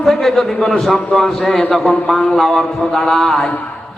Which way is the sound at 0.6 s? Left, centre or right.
Centre.